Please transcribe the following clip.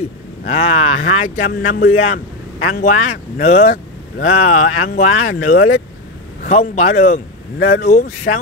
250 gram, ăn quá nửa lít, không bỏ đường, nên uống sáng.